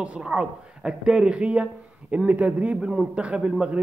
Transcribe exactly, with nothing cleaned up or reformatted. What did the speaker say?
تصريحاته التاريخية ان تدريب المنتخب المغربي.